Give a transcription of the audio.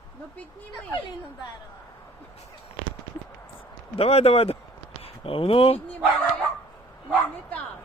Ну підніми. Коліно вдарила. Давай, давай, давай. Ну. Підніми. Ні, не так.